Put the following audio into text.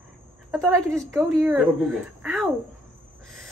I thought I could just go to your... Go to Google. Ow.